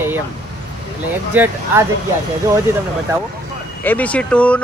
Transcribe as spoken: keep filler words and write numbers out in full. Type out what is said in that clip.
એમ. એટલે એક્ઝેક્ટ આ જગ્યા છે. જો હજી તમને બતાવું, એબીસી ટુ.